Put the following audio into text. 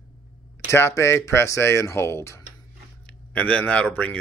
Tap A, press A, and hold. And then that'll bring you